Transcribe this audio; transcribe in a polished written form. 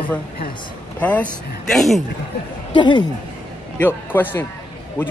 Pass. Pass? Dang. Dang. Yo, question. Would